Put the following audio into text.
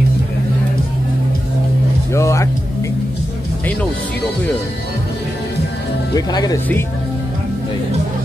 Yo, I ain't no seat over here. Wait, can I get a seat? Hey.